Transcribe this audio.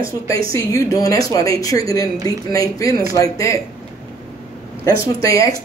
That's what they see you doing. That's why they triggered and deep in their feelings like that. That's what they asked.